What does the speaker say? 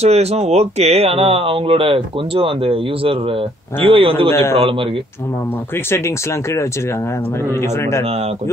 Okay, ஆனா அவங்களோட கொஞ்சம் அந்த யூசர் UI வந்து கொஞ்சம் ப்ராப்ளமா இருக்கு. ஆமா ஆமா, குவிக் செட்டிங்ஸ்லாம் கீழே வச்சிருக்காங்க. அந்த மாதிரி கொஞ்சம் டிஃபரெண்டா.